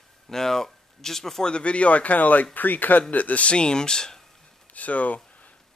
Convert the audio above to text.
Now, just before the video, I kind of like pre-cut it at the seams, so